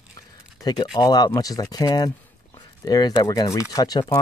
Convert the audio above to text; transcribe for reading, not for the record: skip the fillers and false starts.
Take it all out much as I can. The areas that we're going to retouch up on.